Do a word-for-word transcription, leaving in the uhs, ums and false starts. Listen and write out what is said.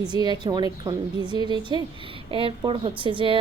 ভিজিয়ে রাখি অনেকক্ষণ। ভিজিয়ে রেখে এরপর হচ্ছে যে।